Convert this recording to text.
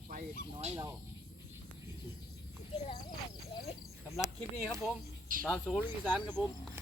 ไฟน้อยเรา สำหรับคลิปนี้ครับผมบ่าวโสลูกอีสานครับผม